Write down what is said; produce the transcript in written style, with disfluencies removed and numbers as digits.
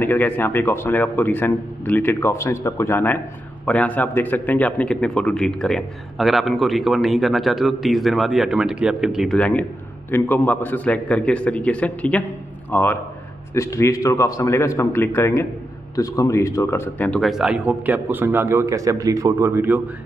के बाद यहाँ पे एक ऑप्शन मिलेगा आपको रिसेंट डिलीटेड का ऑप्शन, इस पर आपको जाना है और यहाँ से आप देख सकते हैं कि आपने कितने फोटो डिलीट करे हैं। अगर आप इनको रिकवर नहीं करना चाहते तो 30 दिन बाद ही ऑटोमेटिकली आपके डिलीट हो जाएंगे। तो इनको हम वापस से सिलेक्ट करके इस तरीके से, ठीक है, और इस रीस्टोर का ऑप्शन मिलेगा, इस पर हम क्लिक करेंगे तो इसको हम रीस्टोर कर सकते हैं। तो guys I hope कि आपको समझ में आ गया होगा कैसे आप डिलीट फोटो और वीडियो।